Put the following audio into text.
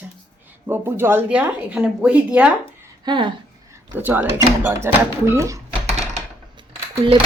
গপু জল দেয়া, এখানে বই দেয়া। হ্যাঁ, তো চলো এখানে দরজাটা খুলি, খুললে।